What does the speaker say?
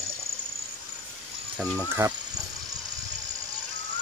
คันบังคับ